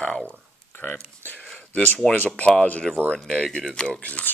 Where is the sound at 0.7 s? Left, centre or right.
Left.